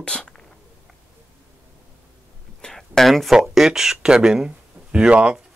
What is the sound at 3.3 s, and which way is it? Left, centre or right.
Speech, centre.